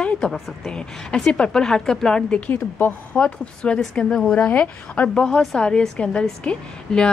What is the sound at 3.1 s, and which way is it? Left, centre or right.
Speech, left.